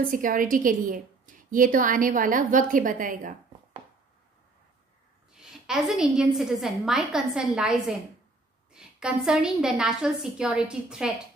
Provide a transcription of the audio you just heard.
Security के लिए, ये तो आने वाला वक्त ही बताएगा। As an Indian citizen, my concern lies in concerning the national security threat.